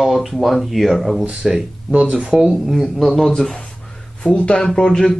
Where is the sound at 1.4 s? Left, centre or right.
Centre.